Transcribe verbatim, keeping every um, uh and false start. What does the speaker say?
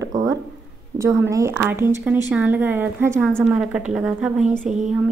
और जो हमने ये आठ इंच का निशान लगाया था, जहाँ से हमारा कट लगा था, वहीं से ही हम।